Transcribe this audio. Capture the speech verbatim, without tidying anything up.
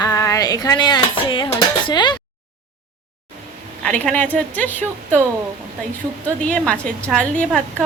আর এখানে আছে হচ্ছে আর এখানে আছে হচ্ছে শুক্তো। তাই শুক্তো দিয়ে মাছের ঝাল দিয়ে ভাত খাওয়া।